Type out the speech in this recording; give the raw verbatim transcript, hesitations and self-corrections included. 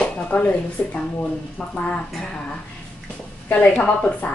เราก็เลยรู้สึกกังวลมากๆนะคะ ก็เลยเข้ามาปรึกษา